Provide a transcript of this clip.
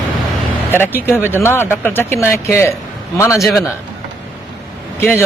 এরা কি কহবে যে না, ডক্টর জাকির নায়েককে মানা যাবে না। কিনে।